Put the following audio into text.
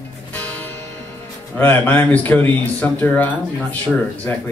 All right, my name is Cody Sumpter. I'm not sure exactly.